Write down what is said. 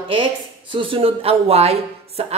X, susunod ang Y sa